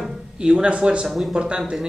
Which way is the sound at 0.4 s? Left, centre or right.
Right.